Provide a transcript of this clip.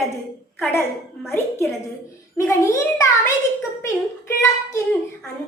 கடல் மறிக்கிறது. மிக நீண்ட அமைதிக்கு பின் கிழக்கின் அந்த